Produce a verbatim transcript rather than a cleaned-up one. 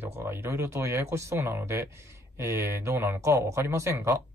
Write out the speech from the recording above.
とかがいろいろとややこしそうなので、えー、どうなのかはわかりませんが、